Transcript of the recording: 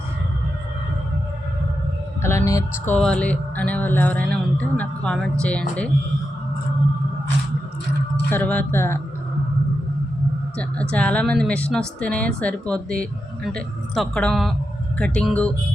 అలా నేర్చుకోవాలి అనే వాళ్ళు ఎవరైనా ఉంటే నాకు కామెంట్ చేయండి. తర్వాత చాలామంది మిషన్ వస్తేనే సరిపోద్ది అంటే తొక్కడం, కటింగు.